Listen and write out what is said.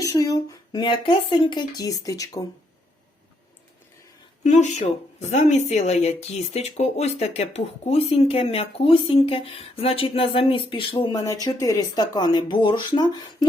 Замішую м'якесеньке тістечко. Ну що, замісила я тістечко, ось таке пухкусіньке, м'якусіньке. Значить, на заміс пішло у мене 4 стакани борошна. Ну,